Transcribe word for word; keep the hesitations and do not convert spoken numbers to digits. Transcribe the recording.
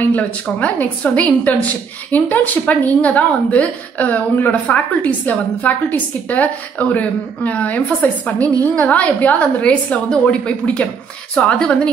மைண்டில் வச்சுக்கோங்க. நெக்ஸ்ட் வந்து இன்டர்ன்ஷிப். இன்டர்ன்ஷிப்பை நீங்கள் தான் வந்து உங்களோட ஃபேக்கல்ட்டிஸில் வந்து ஃபேக்கல்ட்டிஸ் கிட்ட ஒரு எம்ஃபசைஸ் பண்ணி நீங்கள் தான் எப்படியாவது அந்த ரேஸில் வந்து ஓடி போய் பிடிக்கணும். ஸோ அது வந்து.